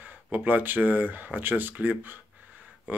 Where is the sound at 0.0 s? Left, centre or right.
Right.